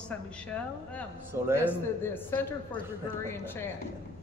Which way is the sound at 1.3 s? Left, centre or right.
Centre.